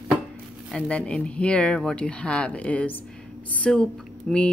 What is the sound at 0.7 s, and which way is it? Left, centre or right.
Speech, centre.